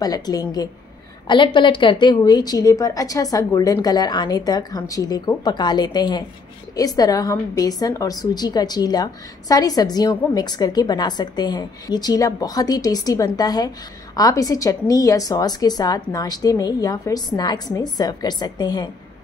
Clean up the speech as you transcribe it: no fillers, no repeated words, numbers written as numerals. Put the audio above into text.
पलट लेंगे। अलट पलट करते हुए चीले पर अच्छा सा गोल्डन कलर आने तक हम चीले को पका लेते हैं। इस तरह हम बेसन और सूजी का चीला सारी सब्जियों को मिक्स करके बना सकते हैं। ये चीला बहुत ही टेस्टी बनता है। आप इसे चटनी या सॉस के साथ नाश्ते में या फिर स्नैक्स में सर्व कर सकते हैं।